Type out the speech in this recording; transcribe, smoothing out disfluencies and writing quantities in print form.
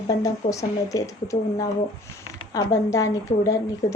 బంధం కోసం అయితే ఎతుకుతూ ఉన్నావో ఆ బంధాన్ని కూడా నీకు.